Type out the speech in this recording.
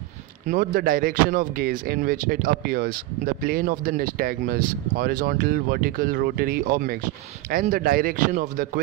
Note the direction of gaze in which it appears, the plane of the nystagmus, horizontal, vertical, rotary or mixed, and the direction of the quick